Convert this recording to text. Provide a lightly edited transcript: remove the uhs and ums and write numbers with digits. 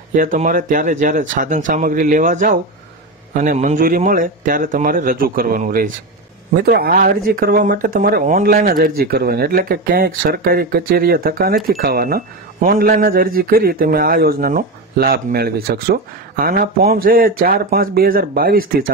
એ તમારે ત્યારે જ્યારે સાધન સામગ્રી લેવા જાઓ અને મંજૂરી મળે ત્યારે તમારે રજૂ કરવાનું રહે છે. મિત્રો, આ અરજી કરવા માટે તમારે ઓનલાઈન જ અરજી કરવાની, એટલે કે ક્યાંય સરકારી કચેરીએ ધક્કા નથી ખાવાના. ઓનલાઈન જ અરજી કરી તમે આ યોજનાનો લાભ મેળવી શકશો. આના ફોર્મ છે એ 4/5/2022થી.